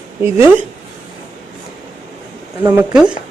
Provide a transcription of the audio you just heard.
இது நமக்கு.